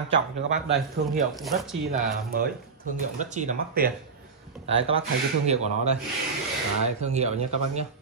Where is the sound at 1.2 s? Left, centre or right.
Centre.